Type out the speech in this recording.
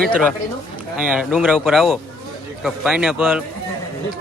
મિત્રો, અહીંયા ડુંગરા ઉપર આવો તો પાઇનેપલ.